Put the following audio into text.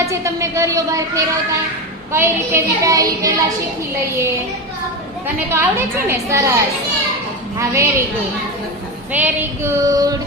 આજે તમને ગરિયો બહાર ફેરવતા કઈ રીતે વીંટાય એ પહેલા શીખી લઈએ. તને તો આવડે છે ને? સરસ. હા, very good, very good.